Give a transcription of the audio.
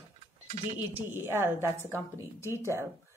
Detel, that's a company, Detel.